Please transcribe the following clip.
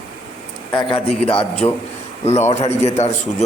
একাধিক রাজ্য লটারি জেতার সুযোগ।